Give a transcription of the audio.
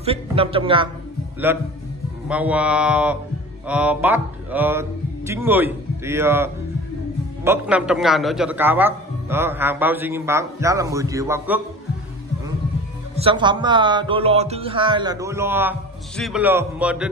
Fit 500 ngàn, lệch màu bass 90 thì bớt 500 ngàn nữa cho tất cả bác. Đó, hàng bao zin bán giá là 10 triệu bao cước. Sản phẩm đôi loa thứ hai là đôi loa JBL MD.